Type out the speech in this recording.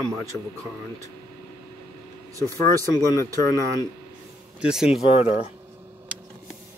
Much of a current. So first I'm going to turn on this inverter.